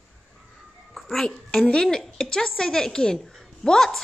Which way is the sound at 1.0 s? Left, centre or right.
Centre.